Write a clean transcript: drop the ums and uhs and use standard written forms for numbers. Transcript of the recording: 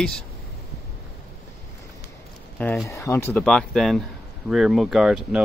Onto the back then, rear mudguard, no